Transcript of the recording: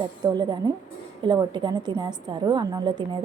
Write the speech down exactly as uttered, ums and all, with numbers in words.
పెద్దోళ్ళు కానీ ఇలా ఒట్టిగానే తినేస్తారు. అన్నంలో తినే.